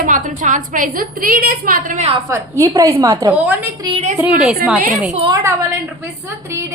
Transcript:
మాత్రం chance price, 3 days మాత్రమే offer. ఈ ప్రైస్ మాత్రం. Only 3 days. 3 days మాత్రమే. ₹499, 3.